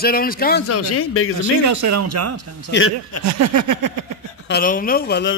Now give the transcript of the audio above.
Sit on his console. She ain't big as a minute. She gonna sit on John's console. Yeah. I don't know if I let